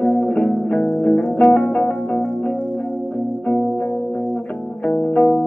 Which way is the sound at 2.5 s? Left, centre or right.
Centre.